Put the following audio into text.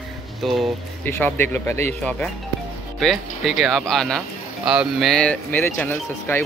तो ये शॉप देख लो पहले, ये शॉप है पे, ठीक है। आप आना, मैं मेरे चैनल सब्सक्राइब।